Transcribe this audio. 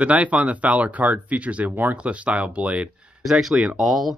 The knife on the Fowler card features a Wharncliffe style blade. There's actually an awl